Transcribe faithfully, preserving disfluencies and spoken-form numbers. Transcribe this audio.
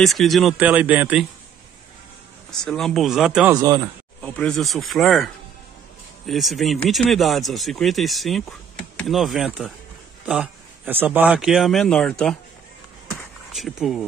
Três quilos de Nutella aí dentro, hein? Você lambuzar até umas horas. Olha o preço do Suflair. Esse vem em vinte unidades, ó, cinquenta e cinco e noventa, tá? Essa barra aqui é a menor, tá? Tipo,